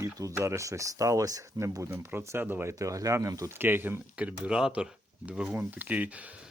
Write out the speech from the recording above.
І тут зараз щось сталося, не будемо про це. Давайте оглянемо. Тут Кейген карбюратор, двигун такий.